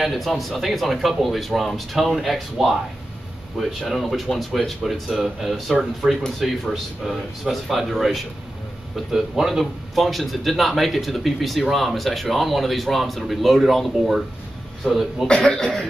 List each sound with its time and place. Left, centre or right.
0.0 s speech: centre
15.2 s speech: centre